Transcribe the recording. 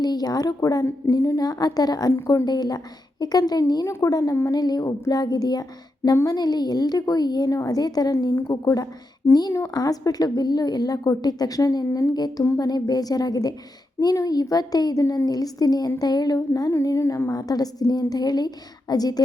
ಯಾರೂ ಕೂಡ ನಿನ್ನನ್ನು ಆ ಥರ ಅಂದ್ಕೊಂಡೇ ಇಲ್ಲ. ಏಕೆಂದರೆ ನೀನು ಕೂಡ ನಮ್ಮ ಮನೇಲಿ ಒಬ್ಬಳಾಗಿದೀಯ. ನಮ್ಮ ಮನೇಲಿ ಎಲ್ರಿಗೂ ಏನೋ ಅದೇ ಥರ ನಿನಗೂ ಕೂಡ. ನೀನು ಹಾಸ್ಪಿಟ್ಲು ಬಿಲ್ಲು ಎಲ್ಲ ಕೊಟ್ಟಿದ ತಕ್ಷಣ ನನಗೆ ತುಂಬಾ ಬೇಜಾರಾಗಿದೆ. ನೀನು ಇವತ್ತೇ ಇದನ್ನು ನಿಲ್ಲಿಸ್ತೀನಿ ಅಂತ ಹೇಳು, ನಾನು ನಿನ್ನನ್ನು ಮಾತಾಡಿಸ್ತೀನಿ ಅಂತ ಹೇಳಿ ಅಜಿತ್.